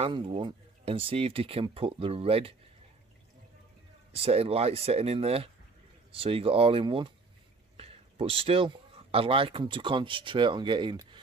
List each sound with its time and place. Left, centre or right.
0.0 s speech: right
4.1 s speech: right